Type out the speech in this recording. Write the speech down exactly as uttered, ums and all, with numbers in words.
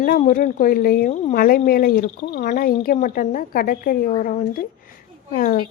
எல்லா முருகன் கோயில்லையும் மலை மேலே இருக்கும். ஆனால் இங்கே மட்டும்தான் கடற்கரையோரம் வந்து.